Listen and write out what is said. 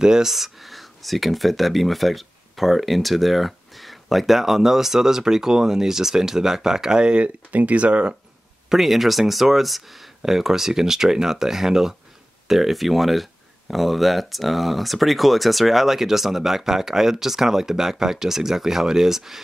This, so you can fit that BeamFex part into there like that on those. So those are pretty cool, and then these just fit into the backpack. I think these are pretty interesting swords. Of course, you can straighten out that handle there if you wanted, all of that. It's a pretty cool accessory. I like it just on the backpack. I just kind of like the backpack just exactly how it is.